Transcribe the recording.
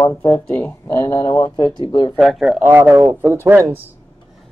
150, 99 of 150, blue refractor auto for the Twins.